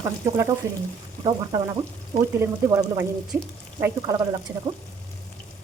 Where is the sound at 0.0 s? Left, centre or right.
Centre.